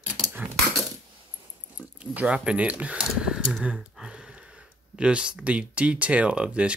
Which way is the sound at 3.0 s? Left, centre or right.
Centre.